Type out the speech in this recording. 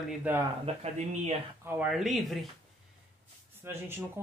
Ali da academia ao ar livre, senão a gente não